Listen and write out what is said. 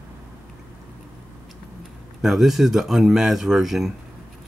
Now this is the unmasked version.